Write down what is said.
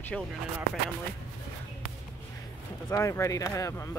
Children in our family. Because I ain't ready to have them.